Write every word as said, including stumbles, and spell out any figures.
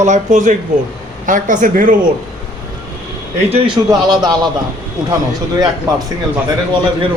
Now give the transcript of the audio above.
বলা হয় project board, আর একটা আছে ভেরো বোর্ড। এইটাই শুধু আলাদা আলাদা উঠানো, শুধু এক part, single part, এটাকে বলা হয় ভেরো।